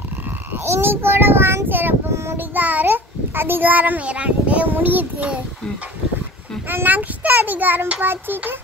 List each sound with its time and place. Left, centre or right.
0.5 s frog: right
2.3 s a child's voice: right
6.7 s a child's voice: right